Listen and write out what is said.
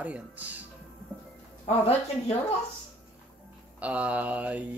Audience. Oh, they can hear us?